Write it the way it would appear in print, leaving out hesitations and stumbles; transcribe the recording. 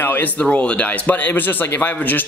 It's the roll of the dice. But it was just like, if I would just